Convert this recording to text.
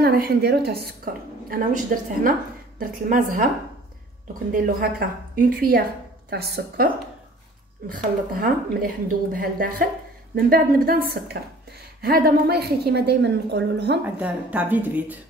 رايحين نديرو تاع السكر. أنا واش درت هنا؟ درت الماء زهر، دوك ندير له هكا une cuillère تاع السكر، نخلطها مليح، ندوبها لداخل، من بعد نبدا نسكر. هذا ماما يخي كيما دائما نقولوا لهم. هذا تاع vite vite.